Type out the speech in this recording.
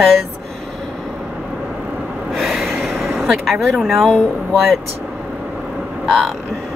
Because like I really don't know what